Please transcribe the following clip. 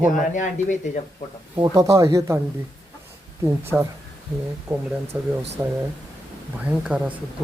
आणि अंडी बी त्याच्या पोटात. पोटात आहेत अंडी तीन चार. आणि कोंबड्यांचा व्यवसाय आहे भयंकर असं.